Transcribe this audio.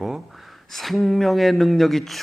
생명의 능력이.